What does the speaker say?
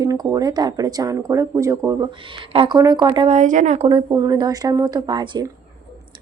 করে তারপরে চান করে পুজো করব। এখন ওই কটা বাজে জানো? এখন ওই 9:45টার মতো বাজে।